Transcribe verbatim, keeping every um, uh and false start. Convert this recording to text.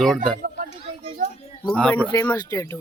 જોરદાર. મુંબઈનું famous tattoo.